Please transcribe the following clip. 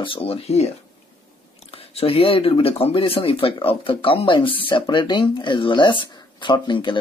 Over here. So here it will be the combination effect of the combined separating as well as throttling.